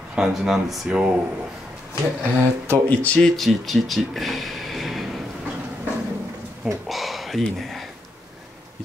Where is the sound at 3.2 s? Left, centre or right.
Centre.